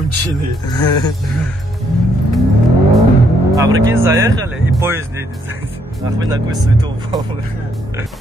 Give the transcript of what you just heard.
Конченый. А прикинь, заехали, и поезд едет. Ахмед такой суету упал.